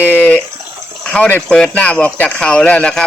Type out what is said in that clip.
เฮาได้เปิดน้ำออกจากเขาแล้วนะครับ